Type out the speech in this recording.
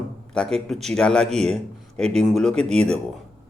তাকে একটু চিরা লাগিয়ে এই ডিমগুলোকে দিয়ে দেবো।